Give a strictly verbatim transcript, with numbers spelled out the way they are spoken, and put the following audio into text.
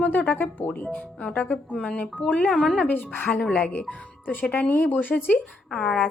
মধ্যে ওটাকে পড়ি, ওটাকে মানে পড়লে আমার না বেশ ভালো লাগে। তো সেটা নিয়েই বসেছি। আর।